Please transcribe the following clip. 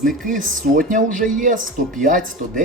Сотня вже є, 105, 110.